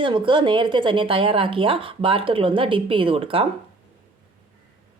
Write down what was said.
നമുക്ക് നേരത്തെ തന്നെ തയ്യാറാക്കിയ ബാറ്ററിലൊന്ന് ഡിപ്പ് ചെയ്ത് കൊടുക്കാം.